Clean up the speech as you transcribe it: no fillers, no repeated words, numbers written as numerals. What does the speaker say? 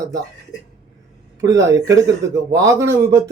அதுதான், புரியுதா? கெடுக்கிறதுக்கு வாகன விபத்து.